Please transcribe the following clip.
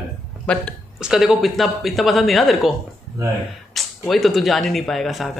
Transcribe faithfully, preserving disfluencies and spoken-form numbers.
But उसका देखो इतना इतना पसंद नहीं ना तेरे को। नहीं। वही तो, तू जान ही नहीं पाएगा सागर।